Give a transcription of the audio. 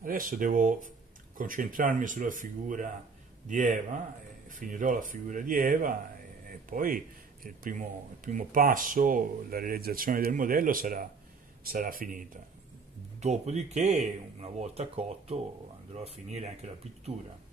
Adesso devo concentrarmi sulla figura di Eva, finirò la figura di Eva e poi il primo passo, la realizzazione del modello sarà finita. Dopodiché, una volta cotto, andrò a finire anche la pittura.